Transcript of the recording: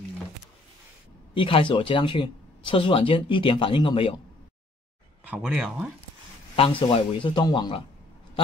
一开始我接上去，测速软件一点反应都没有，跑不了啊！当时我以为是断网了。